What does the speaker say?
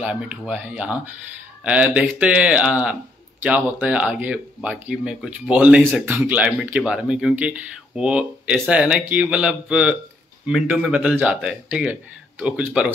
Climate हुआ है यहाँ। देखते हैं क्या होता है आगे, बाकी मैं कुछ बोल नहीं सकता हूँ क्लाइमेट के बारे में, क्योंकि वो ऐसा है ना कि मतलब मिनटों में बदल जाता है, ठीक है, तो कुछ भरोसा।